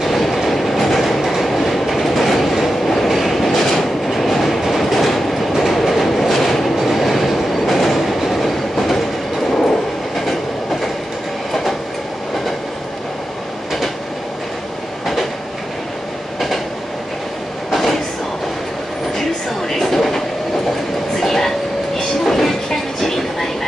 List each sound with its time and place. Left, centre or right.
0.0 s train: centre
17.6 s train: centre
19.7 s train: centre